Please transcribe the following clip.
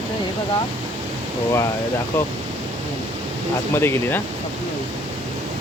तर हे बघा. वा, दाखव. आतमध्ये गेली ना? संपली.